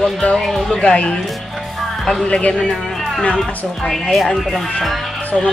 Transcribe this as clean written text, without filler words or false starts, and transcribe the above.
Huwag daw lugayin. Pag nilagyan mo ng asukal, hayaan ko lang siya. So,